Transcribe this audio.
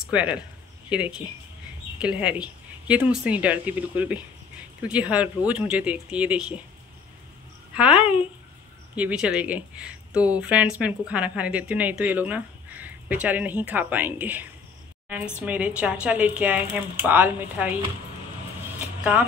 Squirrel, ये देखिए गिलहरी, ये तो मुझसे नहीं डरती बिल्कुल भी, क्योंकि हर रोज़ मुझे देखती है। देखिए हाय, ये भी चले गए। तो फ्रेंड्स मैं इनको खाना खाने देती हूँ, नहीं तो ये लोग ना बेचारे नहीं खा पाएंगे। फ्रेंड्स मेरे चाचा लेके आए हैं बाल मिठाई। कहाँ?